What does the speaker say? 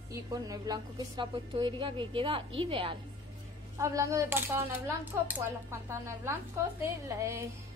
Y con el blanco que se le ha puesto Erika, que queda ideal. Hablando de pantalones blancos, pues los pantalones blancos de